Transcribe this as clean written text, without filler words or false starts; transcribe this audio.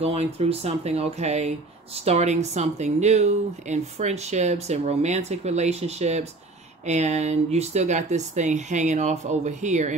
Going through something, okay, starting something new in friendships and romantic relationships, and you still got this thing hanging off over here.